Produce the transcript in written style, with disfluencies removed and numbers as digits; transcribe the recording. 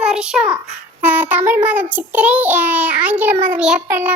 வருஷம் தமிழ் மாதம் சித்திரை, ஆங்கில மாதம் ஏப்ரலில்.